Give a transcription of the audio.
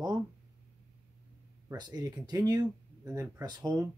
Long. Press A to continue, and then press home.